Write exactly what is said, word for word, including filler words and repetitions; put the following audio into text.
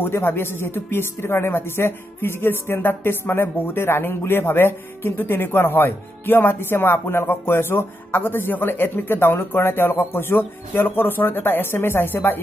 বহুতে ভাবি আছে যিহেতু পি এইচ টিৰ কাৰণে মাতিছে, physical standard test মানে বহুতে ৰানিং বুলিয়ে ভাবে, কিন্তু তেনেকুৱা নহয়। কিয় মাতিছে মই আপোনালোকক কৈ আছো। আগতে যিসকলে admit card download কৰা নাই তেওঁলোকক কৈছো, তেওঁলোকৰ ওচৰত এটা S M S আহিছে বা।